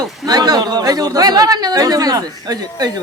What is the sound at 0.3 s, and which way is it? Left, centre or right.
Speech, right.